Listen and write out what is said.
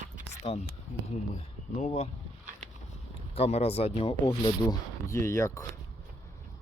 Стан гуми нова. Камера заднього огляду є як.